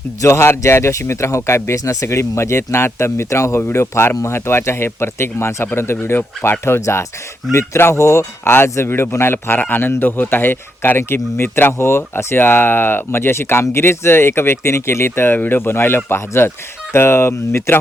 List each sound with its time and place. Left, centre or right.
0.2 s a man's voice: left